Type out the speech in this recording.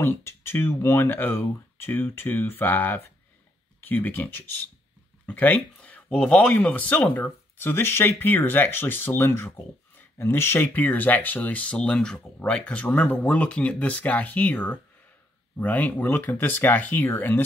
0.210225 cubic inches. Okay? Well, the volume of a cylinder, so this shape here is actually cylindrical, and this shape here is actually cylindrical, right? Because remember, we're looking at this guy here, right? We're looking at this guy here, and